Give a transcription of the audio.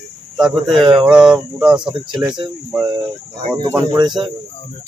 তারপরে ওরা গোটা সাথে ছেলে এসে মদ্যপান করে এসে।